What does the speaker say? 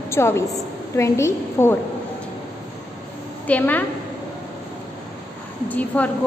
24, 24. તેમાં G four.